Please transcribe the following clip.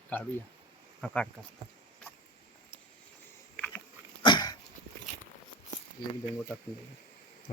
काढूया. हा, काढ काढ. एक डेंगो टाकून.